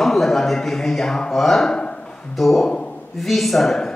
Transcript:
हम लगा देते हैं यहाँ पर दो विसर्ग।